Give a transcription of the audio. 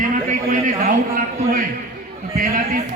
એમાં કંઈ કોઈને ડાઉટ લાગતું હોય તો પહેલાથી.